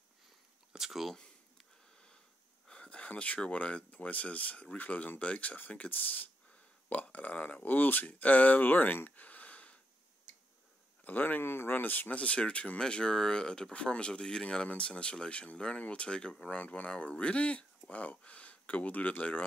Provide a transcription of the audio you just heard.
That's cool. I'm not sure why it says reflows and bakes. I think it's, well, I don't know. We'll see. Learning. A learning run is necessary to measure the performance of the heating elements and insulation. Learning will take around 1 hour. Really? Wow. Okay, we'll do that later on.